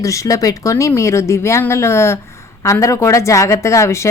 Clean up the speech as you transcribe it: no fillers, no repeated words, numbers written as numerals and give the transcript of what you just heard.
దృష్టిలో పెట్టుకొని మీరు దివ్యాంగులు అందరూ కూడా జాగ్రత్తగా ఆ విషయాన్ని.